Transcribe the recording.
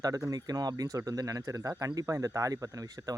தடுக்க நிற்கணும் அப்படின்னு சொல்லிட்டு வந்து நினச்சிருந்தா கண்டிப்பாக இந்த தாலி பற்றின விஷயத்த.